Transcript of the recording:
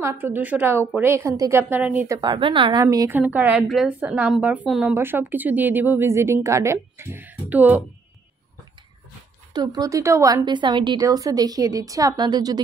মাত্র 200 টাকা করে এখান থেকে আপনারা নিতে পারবেন। আর আমি এখানকার address, number, phone number সব কিছু দিয়ে দিব ভিজিটিং কার্ডে। তো প্রতিটা ওয়ান পিস আমি ডিটেলসে দেখিয়ে দিচ্ছি। আপনাদের যদি